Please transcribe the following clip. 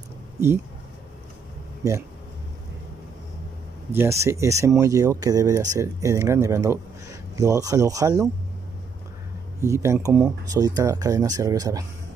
Y vean, ya sé ese muelleo que debe de hacer el engrane. Vean, lo jalo y vean cómo solita la cadena se regresa. Vean.